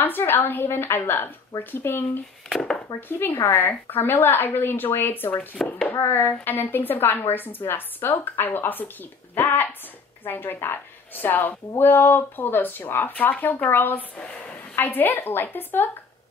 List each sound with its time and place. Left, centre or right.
0.0 s a woman's voice: left
0.7 s a woman's voice: left
5.9 s a woman's voice: left
6.4 s a woman's voice: left
14.1 s a woman's voice: left
14.8 s a woman's voice: left